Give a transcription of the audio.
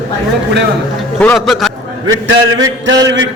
थोडं. Vitthal Vitthal.